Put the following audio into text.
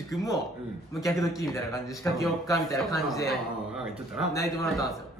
君も、もう逆ドッキリみたいな感じで仕掛けよっかみたいな感じでなんか言っとったな。泣いてもらったんですよ。